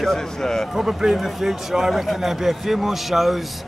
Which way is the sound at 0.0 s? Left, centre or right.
Centre.